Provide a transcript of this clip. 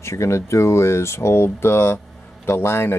What you're going to do is hold the line.